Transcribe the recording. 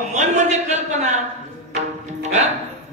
मन म्हणजे कल्पना. हा?